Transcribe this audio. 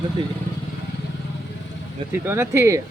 નથી, નથી તો નથી.